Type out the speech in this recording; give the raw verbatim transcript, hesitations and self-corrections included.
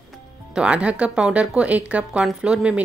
तो आधा cup powder को एक कप कॉर्नफ्लोर में।